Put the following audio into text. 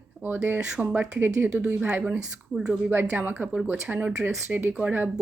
ওদের সোমবার থেকে যেহেতু দুই ভাই বোনের স্কুল, রবিবার জামা কাপড় গোছানো, ড্রেস রেডি করা,